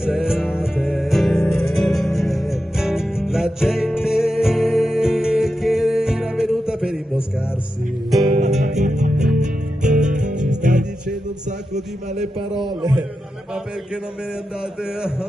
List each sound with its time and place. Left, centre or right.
0.0 s music: centre
8.2 s music: right
11.7 s a sound: right